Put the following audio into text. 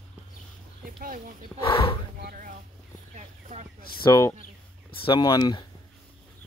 They probably won't. They probably won't water out that crossroads. So someone.